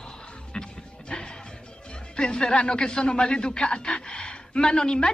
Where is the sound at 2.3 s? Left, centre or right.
Left.